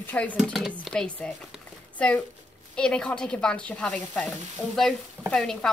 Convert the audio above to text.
Chosen to use is basic. So they can't take advantage of having a phone. Although phoning